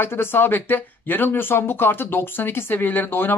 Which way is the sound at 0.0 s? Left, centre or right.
Left.